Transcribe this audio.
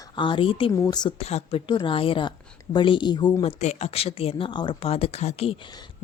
ಆ ರೀತಿ ಮೂರು ಸುತ್ತು ಹಾಕಿಬಿಟ್ಟು ರಾಯರ ಬಳಿ ಈ ಹೂ ಮತ್ತು ಅಕ್ಷತೆಯನ್ನು ಅವರ ಪಾದಕ್ಕೆ ಹಾಕಿ.